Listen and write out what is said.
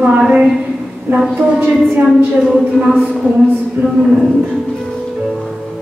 La tot ce ți-am cerut m-ascuns plângând.